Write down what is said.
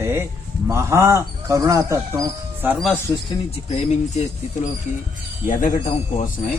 మహా కరుణాతత్వం సర్వ సృష్టి నుంచి ప్రేమించే స్థితిలోకి ఎదగటం కోసమే.